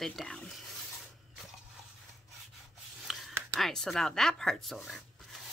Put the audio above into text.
It down. All right, so now that part's over.